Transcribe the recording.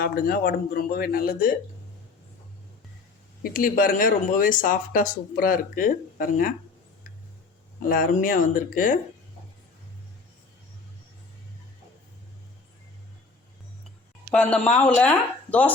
சாப்பிடுங்க, உடம்புக்கு ரொம்பவே நல்லது. இட்லி பாருங்கள், ரொம்பவே சாஃப்டாக சூப்பராக இருக்குது. பாருங்கள், நல்லா அருமையாக வந்திருக்கு. இப்போ அந்த மாவில் தோசை.